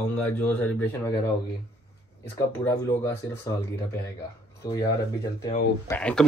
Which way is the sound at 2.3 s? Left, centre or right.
Centre.